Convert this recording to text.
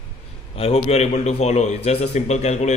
I hope you are able to follow. It's just a simple calculation.